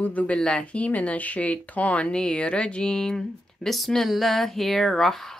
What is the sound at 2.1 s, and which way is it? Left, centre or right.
Speech, left.